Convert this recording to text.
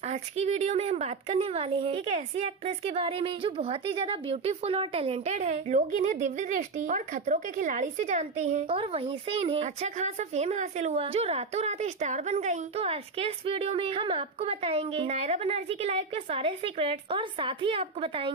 आज की वीडियो में हम बात करने वाले हैं एक ऐसी एक्ट्रेस के बारे में जो बहुत ही ज्यादा ब्यूटीफुल और टैलेंटेड है। लोग इन्हें दिव्य दृष्टि और खतरों के खिलाड़ी से जानते हैं और वहीं से इन्हें अच्छा खासा फेम हासिल हुआ, जो रातों रात स्टार बन गई। तो आज के इस वीडियो में हम आपको बताएंगे नायरा बनर्जी की लाइफ के सारे सीक्रेट्स और साथ ही आपको बताएंगे।